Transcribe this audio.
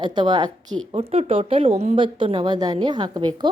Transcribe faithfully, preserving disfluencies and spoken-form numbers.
ಅಥವಾ ಅಕ್ಕಿ, ಒಟ್ಟು ಟೋಟಲ್ ಒಂಬತ್ತು ನವಧಾನ್ಯ ಹಾಕಬೇಕು.